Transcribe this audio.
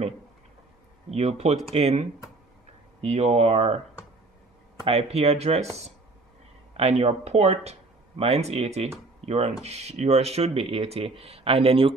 You put in your IP address and your port. Mine's 80, yours should be 80, and then you